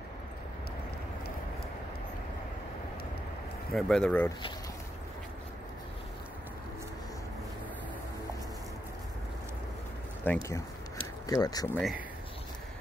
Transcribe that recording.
Right by the road. Thank you. Give it to me.